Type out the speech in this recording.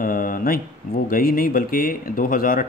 नहीं वो गई नहीं बल्कि 2000।